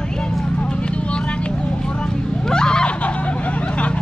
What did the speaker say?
Itu orang.